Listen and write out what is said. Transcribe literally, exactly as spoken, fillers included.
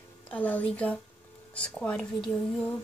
a La Liga squad video. You'll